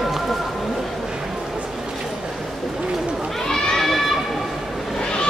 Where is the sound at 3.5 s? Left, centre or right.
Centre.